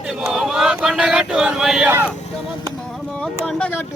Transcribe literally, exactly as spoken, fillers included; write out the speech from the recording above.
Kondagattu Hanumayya. ముఖ్యమంత్రి మోహమో కొండగట్టు.